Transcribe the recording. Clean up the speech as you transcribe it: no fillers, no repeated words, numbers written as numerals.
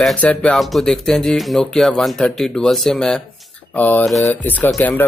Back side पे आपको देखते हैं जी Nokia 130 dual SIM है और इसका कैमरा।